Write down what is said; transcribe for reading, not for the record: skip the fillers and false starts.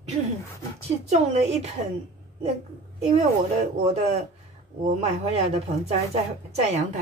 去种了一盆，那个，因为我买回来的盆栽在阳台。